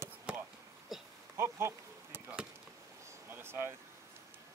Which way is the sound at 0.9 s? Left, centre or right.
Centre.